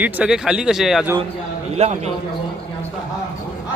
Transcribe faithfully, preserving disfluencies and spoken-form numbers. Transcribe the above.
Seat सगळे खाली कसे आहे अजून? इला आम्ही.